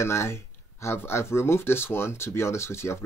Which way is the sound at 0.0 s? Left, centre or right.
Left.